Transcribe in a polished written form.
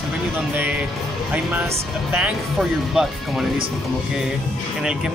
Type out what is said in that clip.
El venue donde hay más bang for your buck, como le dicen, como que en el que